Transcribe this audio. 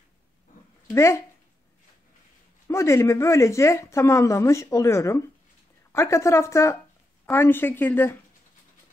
Ve modelimi böylece tamamlamış oluyorum. Arka tarafta aynı şekilde.